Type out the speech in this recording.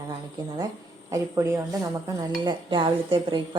കാണിക്കുന്നത്. അരിപ്പൊടി കൊണ്ട് നമുക്ക് നല്ല രാവിലത്തെ ബ്രേക്ക്ഫാസ്റ്റ്.